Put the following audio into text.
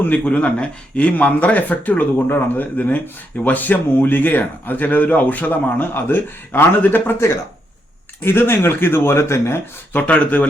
ഉന്നിക്കുരു തന്നെ ഈ മന്ത്ര എഫക്റ്റ് ഉള്ളത് കൊണ്ടാണ് ഇതിന് വശ്യമൂലികയാണ്. അത് ചിലതൊരു ഔഷധമാണ്. അത് ആണ് ഇതിന്റെ പ്രത്യേകത. ഇത് നിങ്ങൾക്ക് ഇതുപോലെ തന്നെ തൊട്ടടുത്ത്